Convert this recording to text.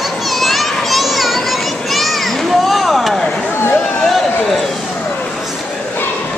You are! You're really good at this.